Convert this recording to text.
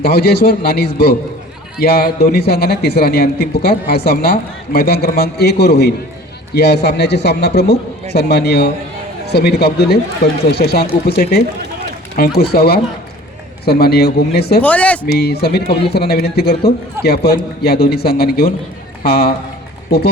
धावजेश्वर nannies ब या दोन्ही संघांना तिसरा आणि अंतिम पुकार. हा सामना मैदान क्रमांक 1 वर होईल. या सामन्याचे सामना प्रमुख सन्माननीय समीर काबदुले, पंच शशांक उपसेटे, अंकुश चव्हाण, सन्माननीय हुमने सर. मी समीर काबदुले सरांना विनंती करतो की आपण या दोन्ही संघांनी घेऊन हा उप.